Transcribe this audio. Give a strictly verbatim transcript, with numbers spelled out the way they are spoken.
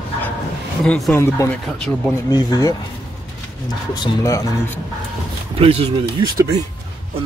I haven't found the bonnet catcher or bonnet lever yet. I'm gonna put some light underneath the places where they used to be. On